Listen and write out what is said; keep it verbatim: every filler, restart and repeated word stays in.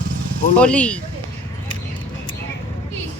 Holi.